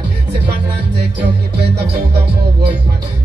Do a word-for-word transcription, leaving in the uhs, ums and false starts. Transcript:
C'est pas la techno qui pète à fond dans mon Walkman.